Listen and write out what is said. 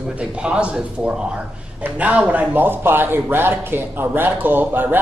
With a positive 4r. And now when I multiply a radical by